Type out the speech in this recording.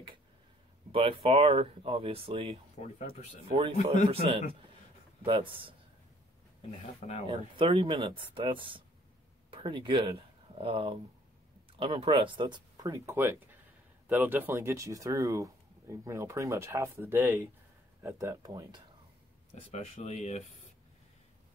By far, obviously, 45%. 45%. That's in half an hour. And 30 minutes. That's pretty good. I'm impressed. That's pretty quick. That'll definitely get you through, pretty much half the day at that point. Especially if